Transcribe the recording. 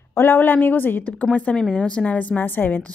Hola, hola amigos de YouTube, ¿cómo están? Bienvenidos una vez más a Eventos.